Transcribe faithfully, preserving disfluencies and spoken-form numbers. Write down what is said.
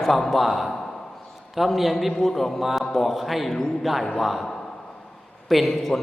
ความว่า สำเนียงที่พูดออกมาบอกให้รู้ได้ว่า เป็นคน